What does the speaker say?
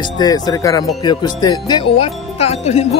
して、それから沐浴して、で、終わった後にも。